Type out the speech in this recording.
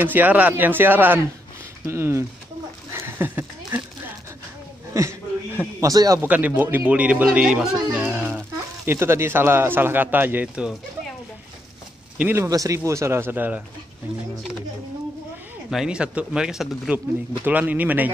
Yang siaran, yang siaran. Maksudnya bukan dibully, dibeli maksudnya. Itu tadi salah kata aja itu. Ini 15.000 saudara-saudara. Ini 15.000. Nah, ini satu, mereka satu grup nih. Kebetulan ini manajer.